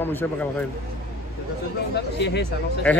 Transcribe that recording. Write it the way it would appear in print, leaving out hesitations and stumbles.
Muy sepa que la arregle. Te estoy preguntando si es esa, no sé. Es